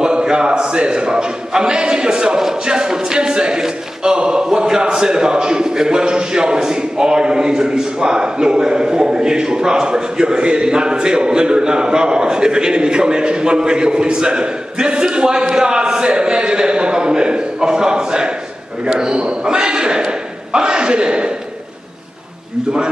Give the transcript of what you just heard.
What God says about you. Imagine yourself just for 10 seconds of what God said about you and what you shall receive. All your needs will be supplied. No weapon formed against you will prosper. You're the head and not the tail, lender and not a borrower. If an enemy come at you one way, he'll flee seven. This is what God said. Imagine that for a couple minutes, or a couple seconds. We gotta move on. Imagine that. Imagine that. Use the mind.